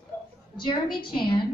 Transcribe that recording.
Jeremy Chan.